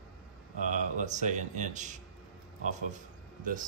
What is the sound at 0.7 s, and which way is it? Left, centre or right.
Speech, right.